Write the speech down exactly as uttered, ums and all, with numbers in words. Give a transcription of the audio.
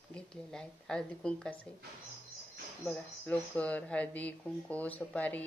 घेतलेल्या आहेत हळदी कुंकाचे. बघा, लोकर, हळदी कुंकू, सुपारी.